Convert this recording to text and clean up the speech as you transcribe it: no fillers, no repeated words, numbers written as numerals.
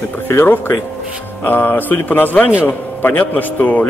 Профилировкой. Судя по названию, понятно, что